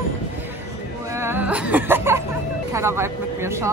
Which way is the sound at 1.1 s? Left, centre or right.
Centre.